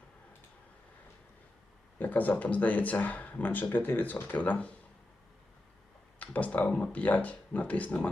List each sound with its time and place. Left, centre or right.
2.0 s speech: left
6.1 s speech: left